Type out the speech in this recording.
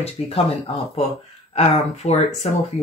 To be coming up for some of you.